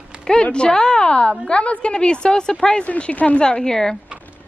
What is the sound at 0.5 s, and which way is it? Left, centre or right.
A woman's voice, centre.